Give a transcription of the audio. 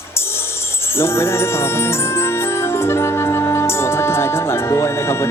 ลงไปได้หรือเปล่าครับเนี่ย โอ้ทักทายข้างหลังด้วยนะครับวัน